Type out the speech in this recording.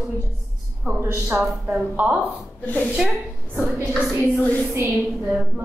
We just Photoshop them off the picture so we can just easily see the.